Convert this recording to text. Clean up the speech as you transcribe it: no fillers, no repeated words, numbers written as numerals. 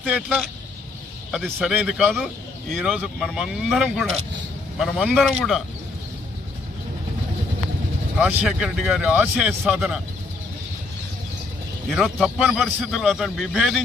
ఎట్లా? అది సరైనది కాదు. ఈరోజు మనమందరం కూడా రాజశేఖర రెడ్డి గారి ఆశయ సాధన ఈరోజు తప్పని పరిస్థితుల్లో అతను విభేదించి.